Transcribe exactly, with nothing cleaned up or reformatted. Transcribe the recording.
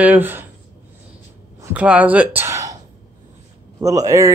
Closet, little area.